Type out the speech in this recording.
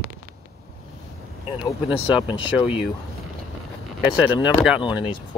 And open this up and show you. Like I said, I've never gotten one of these before.